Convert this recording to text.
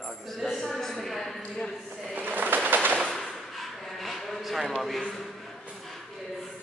So this time I'm gonna have you stay. Sorry, Moby. Is.